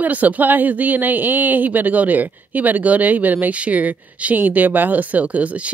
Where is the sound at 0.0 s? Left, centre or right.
Right.